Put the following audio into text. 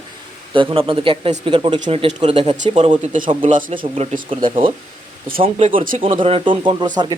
তো এখন আপনাদেরকে একটা স্পিকার প্রোটেকশনে টেস্ট করে দেখাচ্ছি, পরবর্তীতে সবগুলো আসলে সবগুলো টেস্ট করে দেখাবো। তো সং প্লে করছি, কোনো ধরনের tone control circuit.